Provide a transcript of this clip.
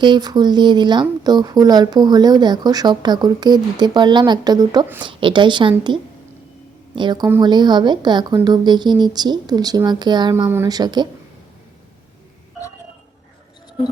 ফুল দিয়ে দিলাম। তো ফুল অল্প হলেও দেখো সব ঠাকুরকে দিতে পারলাম একটা দুটো, এটাই শান্তি, এরকম হলেই হবে। তো এখন ধূপ দেখিয়ে নিচ্ছি তুলসী মাকে আর মা মনসাকে।